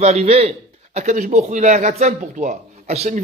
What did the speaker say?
Va arriver. Akadosh Baruch Hu, il a un ratzon pour toi. Hachem, il